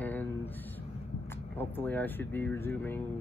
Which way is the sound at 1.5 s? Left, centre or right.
Centre.